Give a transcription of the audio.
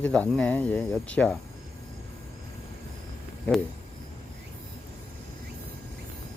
않네. 얘 여치야. 여기.